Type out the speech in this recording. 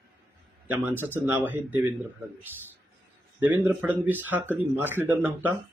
त्या माणसाचं नाव आहे देवेंद्र फडणवीस. देवेंद्र फडणवीस हा कधी मास लीडर नव्हता.